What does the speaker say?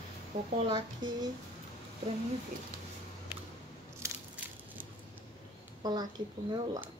Vou colar aqui pra mim ver. Vou colar aqui pro meu lado.